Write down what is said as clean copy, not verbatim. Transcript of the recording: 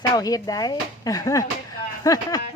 เศร้าเฮ็ดได้ เฮ็ดกะ